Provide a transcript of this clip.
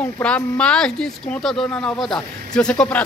Comprar, mais desconto a Dona Nalva dá. Se você comprar